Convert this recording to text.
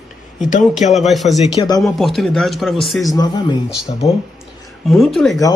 Então o que ela vai fazer aqui é dar uma oportunidade para vocês novamente, tá bom? Muito legal.